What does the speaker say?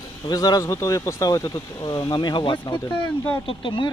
Ви зараз готові поставити тут на мегаватт Без на один? питань, да. Тобто ми